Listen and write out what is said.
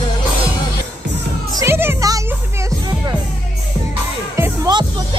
She did not used to be a stripper. It's multiple.